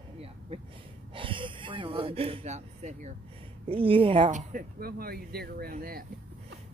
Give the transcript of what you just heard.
Yeah. Bring our lawn chairs out and sit here. Yeah. Well, while you dig around that.